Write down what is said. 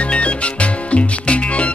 (no speech)